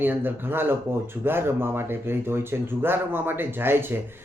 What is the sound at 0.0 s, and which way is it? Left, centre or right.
A man's voice, right.